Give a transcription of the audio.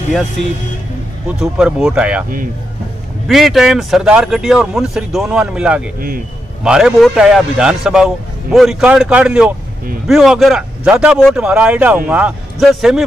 82 कुछ ऊपर वोट आया। बी टाइम सरदार गढ़िया और मुनसरी दोनों मिला के मारे वोट आया विधानसभा को, वो रिकॉर्ड काट लियो। भी अगर ज्यादा वोट मारा आइडा होगा जब सेमी।